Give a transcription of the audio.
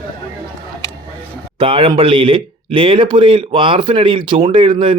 താഴമ്പള്ളിയിലെ ലേലപ്പുരയിൽ വാർഫിനടിയിൽ ചൂണ്ടയിടുന്നതിന്.